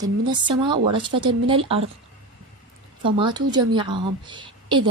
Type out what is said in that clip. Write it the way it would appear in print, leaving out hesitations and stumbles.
من السماء ورجفة من الأرض فماتوا جميعهم. إذا.